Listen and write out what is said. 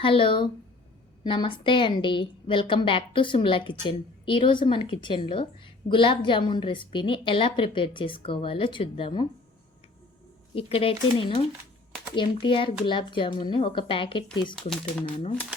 Hello నమస్తే అండి, welcome back to Sumla kitchen. ఈరోజు మన కిచెన్లో గులాబ్ జామున్ రెసిపీని ఎలా ప్రిపేర్ చేసుకోవాలో చూద్దాము. ఇక్కడైతే నేను ఎంటీఆర్ గులాబ్ జామున్ని ఒక ప్యాకెట్ తీసుకుంటున్నాను.